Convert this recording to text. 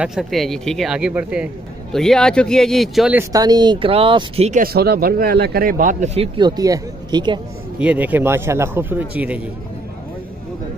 रख सकते हैं जी। ठीक है, आगे बढ़ते हैं। तो ये आ चुकी है जी चोलिस्तानी क्रॉस। ठीक है, सौदा बन रहा है, अल्लाह करे बात नसीब की होती है। ठीक है, ये देखें माशाल्लाह खूबसूरत चीज़ है जी।